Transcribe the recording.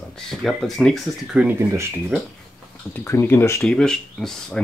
Ihr habt als nächstes die Königin der Stäbe. Und die Königin der Stäbe ist ein